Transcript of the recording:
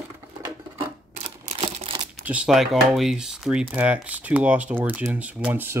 Just like always, 3 packs, 2 Lost Origins, 1 Silver.